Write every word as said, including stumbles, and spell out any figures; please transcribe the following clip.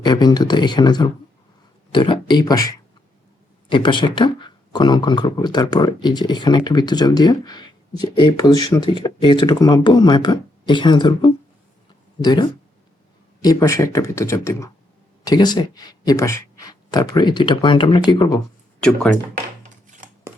এ বিন্দুতে এখানে ধরবো, ধরে এই পাশে এই পাশে একটা কোণ অঙ্কন করবো। তারপর এই যে এখানে একটা বৃত্তচাপ দিয়ে যে এই পজিশন থেকে এতটুকু মাপবো, মাপা এখানে ধরবো, ধরে এই পাশে একটা বৃত্তচাপ দিব, ঠিক আছে, এই পাশে। তারপরে এই দুইটা পয়েন্ট আমরা কি করব, যোগ করে দেব।